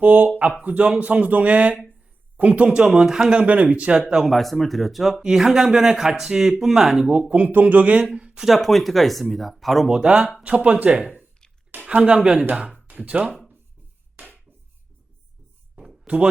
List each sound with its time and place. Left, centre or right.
0.0 s speech: right
2.6 s speech: centre
3.4 s speech: right
4.3 s speech: centre
7.3 s speech: right
8.0 s speech: centre
8.4 s speech: centre
9.9 s speech: centre
16.0 s speech: right